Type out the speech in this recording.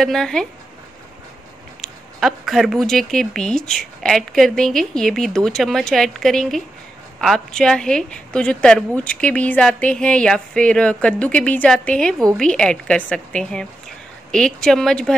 करना है। अब खरबूजे के बीज ऐड कर देंगे, ये भी 2 चम्मच ऐड करेंगे। आप चाहे तो जो तरबूज के बीज आते हैं या फिर कद्दू के बीज आते हैं वो भी ऐड कर सकते हैं। 1 चम्मच भर।